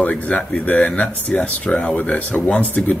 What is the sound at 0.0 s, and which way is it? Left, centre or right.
Speech, left.